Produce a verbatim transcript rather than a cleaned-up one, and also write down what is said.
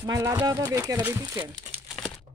Mas lá dava pra ver que era bem pequeno.